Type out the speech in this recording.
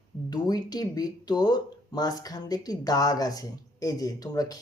দুইটি বৃত্ত মাঝখান দিয়ে একটি দাগ আছে। এই যে তোমরা।